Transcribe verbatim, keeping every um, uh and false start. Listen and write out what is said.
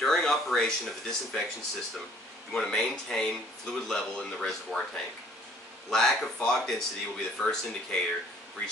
During operation of the disinfection system, you want to maintain fluid level in the reservoir tank. Lack of fog density will be the first indicator.